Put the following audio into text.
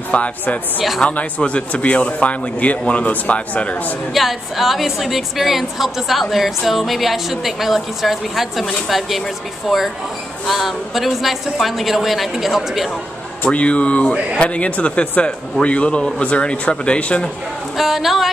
Five sets. Yeah. How nice was it to be able to finally get one of those five setters? Yeah, it's obviously the experience helped us out there, so maybe I should thank my lucky stars. We had so many five gamers before, but it was nice to finally get a win. I think it helped to be at home. Were you heading into the fifth set, was there any trepidation? No,